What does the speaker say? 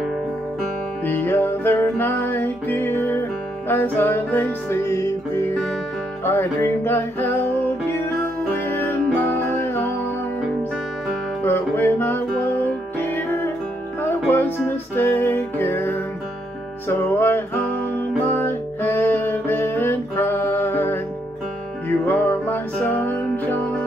The other night, dear, as I lay sleeping, I dreamed I held you in my arms. But when I woke, dear, I was mistaken. So I hung my head and cried. You are my sunshine.